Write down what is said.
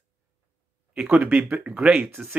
It could be great to see.